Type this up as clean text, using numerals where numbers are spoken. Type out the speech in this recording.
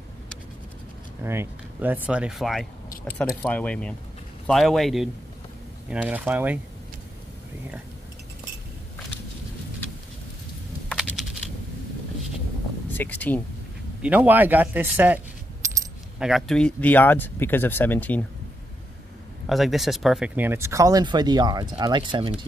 All right, let's let it fly. Let's let it fly away, man. Fly away, dude. You're not going to fly away? Right here. 16. You know why I got this set? I got three the odds because of 17. I was like, this is perfect, man. It's calling for the odds. I like 17.